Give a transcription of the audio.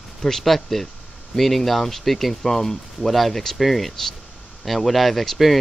Perspective, meaning that I'm speaking from what I've experienced. And what I've experienced.